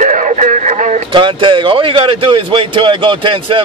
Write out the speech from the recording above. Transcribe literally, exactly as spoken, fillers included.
Contact. All you gotta do is wait till I go ten seven.